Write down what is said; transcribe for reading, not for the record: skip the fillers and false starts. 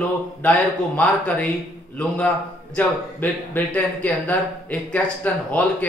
Dyer को मार कर ही लूंगा। जब ब्रिटेन के अंदर एक कैक्सटन हॉल के